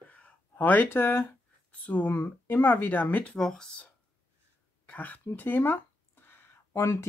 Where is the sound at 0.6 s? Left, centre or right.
Left.